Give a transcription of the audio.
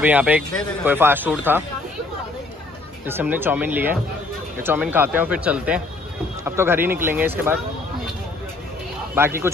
यहाँ पे एक कोई फास्ट फूड था जिससे हमने चाउमीन लिए है, ये चाउमीन खाते हैं और फिर चलते हैं। अब तो घर ही निकलेंगे इसके बाद, बाकी कुछ।